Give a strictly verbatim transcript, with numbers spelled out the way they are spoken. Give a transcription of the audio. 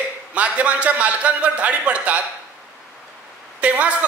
माध्यमांच्या मालकांवर धाडी पडतात तेव्हाच.